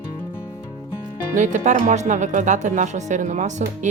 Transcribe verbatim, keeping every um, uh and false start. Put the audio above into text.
Ну і тепер можна викладати нашу сирну масу.